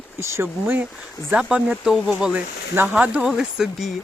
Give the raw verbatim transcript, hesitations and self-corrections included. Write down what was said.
І щоб ми запам'ятовували, нагадували собі.